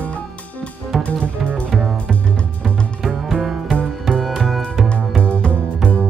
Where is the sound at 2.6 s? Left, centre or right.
Centre.